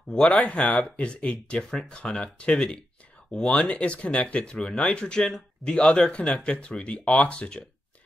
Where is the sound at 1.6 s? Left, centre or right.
Centre.